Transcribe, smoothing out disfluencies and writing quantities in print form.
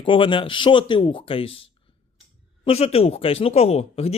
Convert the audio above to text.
Кого не. Що ти ухкаєш? Ну що ти ухкаєш? Ну кого? Где?